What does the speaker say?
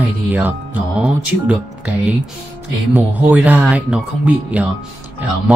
Này thì nó chịu được cái mồ hôi ra ấy, nó không bị mọt.